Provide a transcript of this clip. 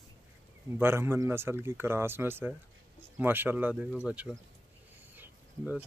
ब्राह्मण नस्ल की क्रास में से, माशाल्लाह देखो बछड़ा। बस।